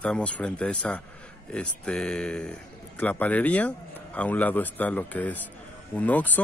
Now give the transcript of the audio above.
Estamos frente a esa tlapalería. A un lado está lo que es un Oxxo.